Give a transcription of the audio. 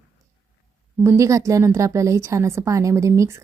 बुंदी घातल्यानंतर आपल्याला हे छान असं पाण्यामध्ये मिक्स.